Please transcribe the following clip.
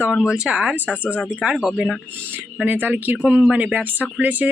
তখন বলছে আর স্বাস্থ্যসাথী কার্ড হবে না। মানে তাহলে কীরকম মানে ব্যবসা খুলেছে।